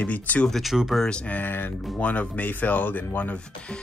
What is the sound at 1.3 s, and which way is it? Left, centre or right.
Speech, left.